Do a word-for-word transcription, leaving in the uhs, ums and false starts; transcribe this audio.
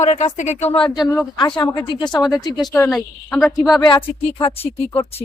কাছ থেকে কোনো একজন লোক আসে আমাকে জিজ্ঞেস, আমাদের জিজ্ঞেস করে নাই আমরা কিভাবে আছি, কি খাচ্ছি, কি করছি।